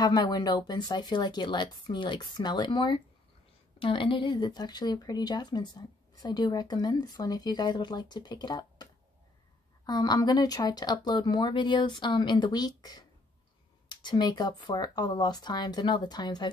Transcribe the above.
Have my window open, so I feel like it lets me like smell it more. And it's actually a pretty jasmine scent. So I do recommend this one if you guys would like to pick it up. I'm gonna try to upload more videos in the week to make up for all the lost times and all the times I've